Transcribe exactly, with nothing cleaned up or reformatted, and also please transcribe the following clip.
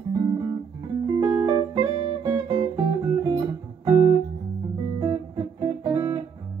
(no speech)